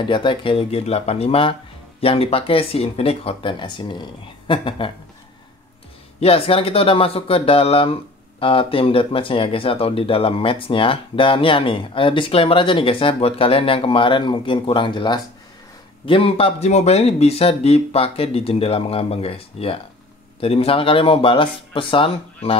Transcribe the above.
MediaTek Helio G85 yang dipakai si Infinix Hot 10s ini. Ya, sekarang kita udah masuk ke dalam tim deathmatch-nya ya guys, atau di dalam match-nya. Dan ya nih, disclaimer aja nih guys ya, buat kalian yang kemarin mungkin kurang jelas. Game PUBG Mobile ini bisa dipakai di jendela mengambang guys. Ya. Jadi misalnya kalian mau balas pesan, nah.